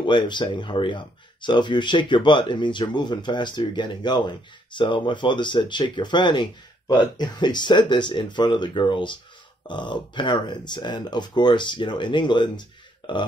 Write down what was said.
Way of saying hurry up. So if you shake your butt, it means you're moving faster, you're getting going. So my father said, shake your fanny, but he said this in front of the girls' parents. And of course, you know, in England,